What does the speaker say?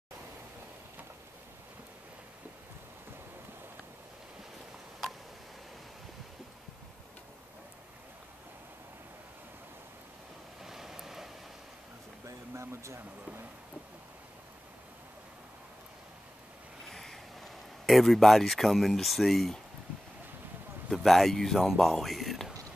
That's a bad mama jamma, though, man. Everybody's coming to see the values on Baldhead.